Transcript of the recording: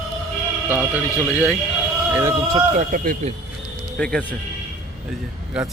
তাড়াতাড়ি চলে যাই। এরকম ছোট্ট একটা পেঁপে পেকেছে, এই যে গাছে।